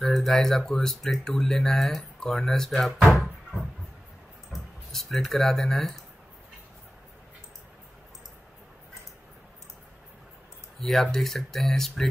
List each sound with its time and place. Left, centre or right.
0.0 s speech: centre
10.8 s speech: centre